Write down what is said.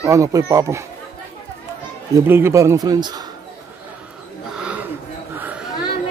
வாங்க போய் பார்ப்போம் எப்படி இருக்கு பாருங்கள் ஃப்ரெண்ட்ஸ்.